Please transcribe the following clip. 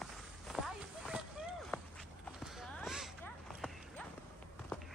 Yeah, you can do it too. Good, yeah.